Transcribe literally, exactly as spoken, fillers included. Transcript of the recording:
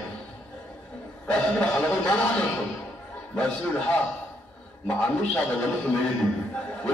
Baasigii baa xanaaqay, maana caqli xun. Maasuu yidhi, haa, macaamiishaada lama xumeeyo buuri.